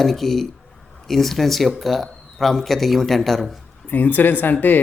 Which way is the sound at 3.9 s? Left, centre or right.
Left.